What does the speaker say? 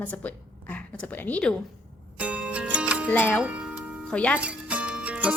เราจะเปิดอันนี้ดู แล้วขออนุญาต ลด